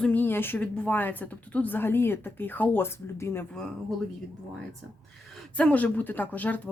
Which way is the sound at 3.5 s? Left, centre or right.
Centre.